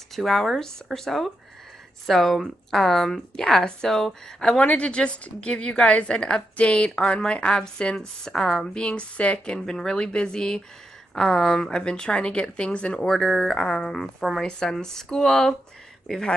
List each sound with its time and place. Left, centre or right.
0.1 s a woman's voice: centre; by 13.0 s left
13.0 s speech: centre